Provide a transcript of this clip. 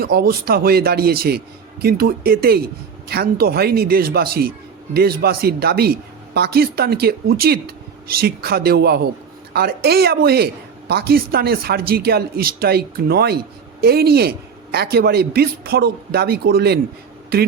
অবস্থা হয়ে দাঁড়িয়েছে। কিন্তু এতেই ক্ষান্ত হয়নি দেশবাসী। দেশবাসীর দাবি, পাকিস্তানকে উচিত শিক্ষা দেওয়া হোক। আর এই আবহে পাকিস্তানে সার্জিক্যাল স্ট্রাইক নয়, এই নিয়ে একেবারে বিস্ফোরক দাবি করলেন।